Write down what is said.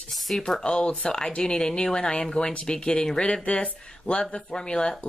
Super old, so I do need a new one. I am going to be getting rid of this. Love the formula.